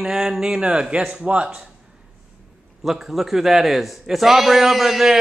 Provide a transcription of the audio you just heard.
And Nina, guess what? Look who that is. It's Aubrey over there.